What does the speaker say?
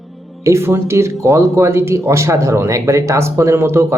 এই ফোনটির call quality অসাধারণ, একবারে টাচ ফোনের মতো।